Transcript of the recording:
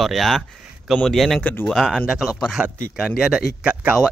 Ya. Kemudian yang kedua, Anda kalau perhatikan dia ada ikat kawat.